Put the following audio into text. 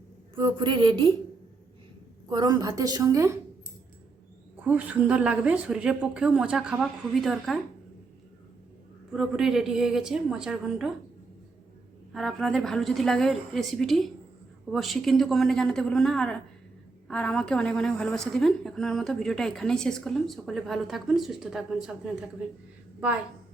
পুরোপুরি রেডি। গরম ভাতের সঙ্গে খুব সুন্দর লাগবে, শরীরের পক্ষেও মোচা খাওয়া খুবই দরকার। পুরোপুরি রেডি হয়ে গেছে মোচার ঘন্ট। আর আপনাদের ভালো যদি লাগে রেসিপিটি, অবশ্যই কিন্তু কমেন্টে জানাতে ভুলবেন না। আর আমাকে অনেক অনেক ভালোবাসা দেবেন। এখনের মতো ভিডিওটা এখানেই শেষ করলাম। সকলে ভালো থাকবেন, সুস্থ থাকবেন, সাবধানে থাকবেন। বাই।